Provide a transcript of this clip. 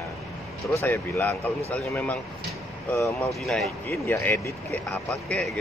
Terus saya bilang kalau misalnya memang mau dinaikin ya edit kayak apa kayak.